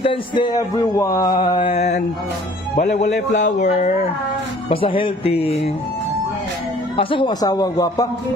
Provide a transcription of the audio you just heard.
Valentine's Day, everyone! Walay-walay flower. Basta healthy. Asa kong asawa gwapa?